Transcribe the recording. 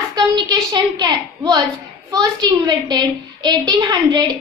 Mass communication was first invented 1800.